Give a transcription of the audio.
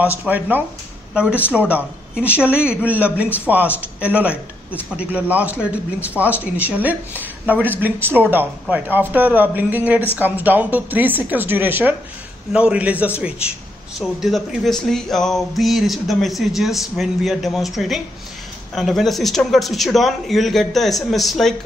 Fast right now. Now it is slow down. Initially it will blinks fast, yellow light. This particular last light is blinks fast initially. Now it is blink slow down, right? After blinking rate is comes down to 3 seconds duration. Now release the switch. So these are previously we received the messages when we are demonstrating, and when the system got switched on, you will get the SMS like.